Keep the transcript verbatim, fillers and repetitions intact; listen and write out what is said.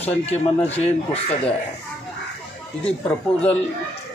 के मना चेन पुस्तक है। ఇది ప్రపోజల్.